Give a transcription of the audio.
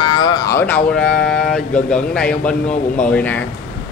Ở đâu ra gần gần đây bên quận 10 nè.